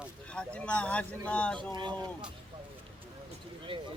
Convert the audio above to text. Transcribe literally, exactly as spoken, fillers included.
하지마, 하지마 좀.